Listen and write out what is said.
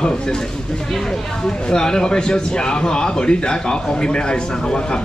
好，谢谢。好啊，你我欲小食啊吼，啊无恁就爱共我讲恁欲爱啥，我较。